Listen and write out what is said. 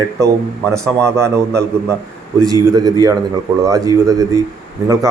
നേട്ടവും മനസ്സമാധാനവും നൽകുന്ന ഒരു ജീവിതഗതിയാണ് നിങ്ങൾക്കുള്ളത്. ആ ജീവിതഗതി നിങ്ങൾക്ക്.